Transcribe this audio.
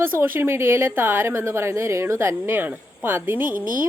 Social മീഡിയയിലെ താരം എന്ന് പറയുന്നത് രേണു തന്നെയാണ്. അപ്പം അതിന് ഇനിയും